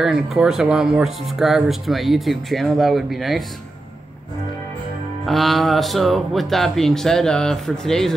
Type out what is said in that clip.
And of course, I want more subscribers to my YouTube channel. That would be nice. So with that being said, for today's